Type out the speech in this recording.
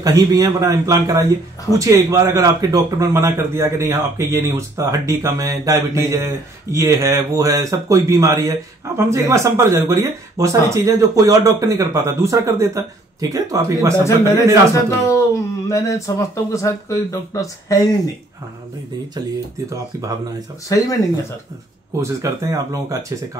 कहीं भी है, अपना इम्प्लांट कराइए। पूछिए एक बार, अगर आपके डॉक्टर ने मना कर दिया कि नहीं आपके ये नहीं हो सकता, हड्डी कम है, डायबिटीज है, ये है, वो है, सब कोई बीमारी है, आप हमसे एक बार संपर्क जरूर करिए। बहुत सारी चीजें जो कोई और डॉक्टर नहीं कर पाता, दूसरा कर देता है। ठीक है, तो आप एक बार संपर्क करिए, निराश मत होइए। तो मैंने समझता हूँ कि शायद कोई डॉक्टर है ही नहीं। हाँ नहीं, चलिए, ये तो आपकी भावना है सर। सही में नहीं है सर। कोशिश करते हैं आप लोगों का अच्छे से काम।